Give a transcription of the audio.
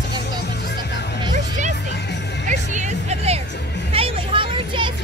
Where's Jessie? There she is, over there. Haley, holler at Jessie.